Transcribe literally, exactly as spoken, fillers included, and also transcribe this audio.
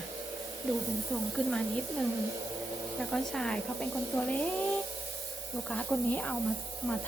ดูเป็นทรงขึ้นมานิดนึง แล้วก็ชายเขาเป็นคนตัวเล็ก ลูกค้าคนนี้เอามามา